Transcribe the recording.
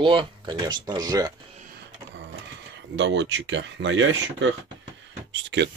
Конечно же, доводчики на ящиках. Все-таки это